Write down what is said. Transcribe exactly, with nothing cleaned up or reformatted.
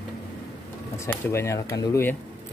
Nah, saya coba nyalakan dulu ya.